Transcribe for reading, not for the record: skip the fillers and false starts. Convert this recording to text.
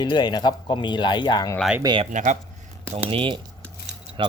รื่อยๆนะครับ ก็มีหลายอย่างหลายแบบนะครับ ตรงนี้ เรา